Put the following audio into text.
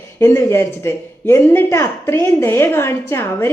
എന്ന് വിചാരിച്ചിട്ട്. എന്നിട്ട് അത്രയും ദയ കാണിച്ച അവരെ.